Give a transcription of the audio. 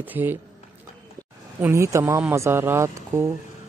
थे। उन्हीं तमाम मज़ारात को।